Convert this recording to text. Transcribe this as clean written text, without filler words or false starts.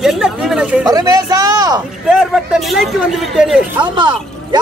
என்ன தீவினை செய்து பரமேசா இப்பேற்பட்ட நிலைக்கு வந்து விட்டேனே. ஆமா.